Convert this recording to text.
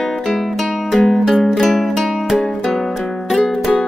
(no speech)